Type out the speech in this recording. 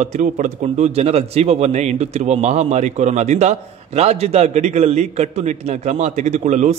ತಿರುವು ಪಡೆದುಕೊಂಡು ಜನರ ಜೀವವನ್ನೇ ಹಿಂಡುತ್ತಿರುವ ಮಹಾಮಾರಿ ಕೊರೋನಾದಿಂದ ರಾಜ್ಯದ ಗಡಿಗಳಲ್ಲಿ ಕಟ್ಟುನಿಟ್ಟಿನ ಕ್ರಮ ತೆಗೆದುಕೊಳ್ಳಲು.